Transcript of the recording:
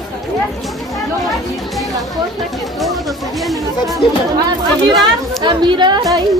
No, y la cosa que todos se vienen acá a mirar ahí.